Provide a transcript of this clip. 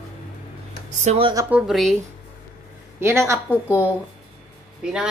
So mga kapobre, yan ang apo ko.